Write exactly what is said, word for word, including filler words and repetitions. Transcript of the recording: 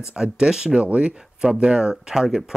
Additionally from their target price.